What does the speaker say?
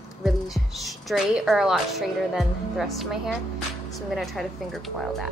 Really straight, or a lot straighter than the rest of my hair. So I'm gonna try to finger coil that.